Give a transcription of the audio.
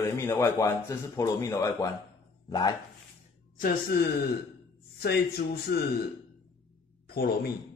罗蜜的外观，这是菠萝蜜的外观。来，这一株是菠萝蜜。